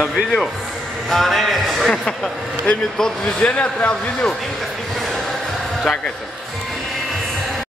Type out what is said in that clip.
На видео. А, не, не. Еми, то движение трябва видео. Снимка, снимка. Чакайте.